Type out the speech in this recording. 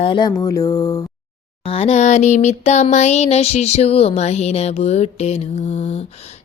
మన నిమిత్తమైన శిశువు మహిన బుట్టెను.